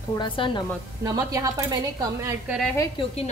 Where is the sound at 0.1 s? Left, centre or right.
Centre.